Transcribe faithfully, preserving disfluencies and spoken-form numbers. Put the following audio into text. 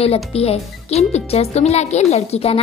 लगती है कि इन पिक्चर्स को मिला के लड़की का नाम।